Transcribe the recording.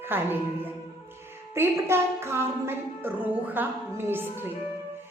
Hallelujah. പ്രിയപ്പെട്ട Carmel റൂഹ ministry.